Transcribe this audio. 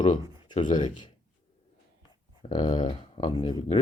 Çözerek anlayabiliriz.